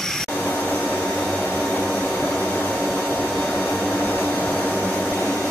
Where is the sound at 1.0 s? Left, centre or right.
Centre.